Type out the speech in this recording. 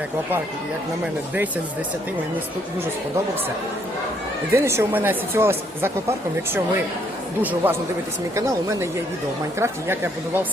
Аквапарк, як на мене, 10 з 10, мені дуже сподобався. Єдине, що у мене асоціювалося з аквапарком, якщо ви дуже уважно дивитесь мій канал, у мене є відео в Майнкрафті, як я будував.